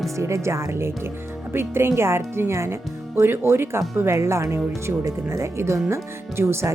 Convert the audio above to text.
മിക്സിയുടെ ജാറിലേക്ക്. അപ്പോൾ ഇത്രയും ക്യാരറ്റിന് ഞാൻ ഒരു കപ്പ് വെള്ളമാണ് ഒഴിച്ചു കൊടുക്കുന്നത്. ഇതൊന്ന് ജ്യൂസാക്കി.